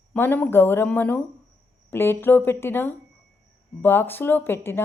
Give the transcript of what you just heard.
మనం గౌరమ్మను ప్లేట్లో పెట్టినా, బాక్సులో పెట్టినా.